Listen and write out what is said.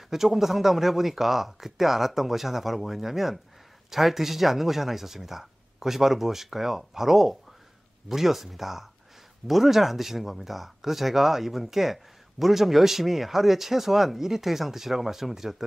조금 더 상담을 해보니까 그때 알았던 것이 하나 바로 뭐였냐면 잘 드시지 않는 것이 하나 있었습니다. 그것이 바로 무엇일까요? 바로 물이었습니다. 물을 잘 안 드시는 겁니다. 그래서 제가 이분께 물을 좀 열심히 하루에 최소한 2리터 이상 드시라고 말씀을 드렸더니